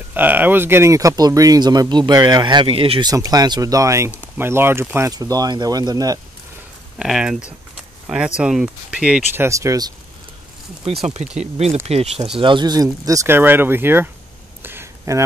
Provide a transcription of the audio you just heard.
I was getting a couple of readings on my blueberry. I was having issues. Some plants were dying. My larger plants were dying that were in the net. And I had some pH testers. Bring the pH testers. I was using this guy right over here, and I